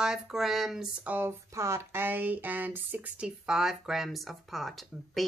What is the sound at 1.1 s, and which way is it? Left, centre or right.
Speech, right.